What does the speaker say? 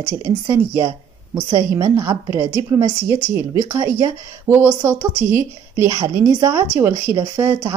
الإنسانية، مساهما عبر دبلوماسيته الوقائية ووساطته لحل النزاعات والخلافات.